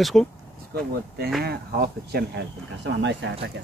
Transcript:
इसको बोलते हैं how fiction help, सब हमारी सहायता।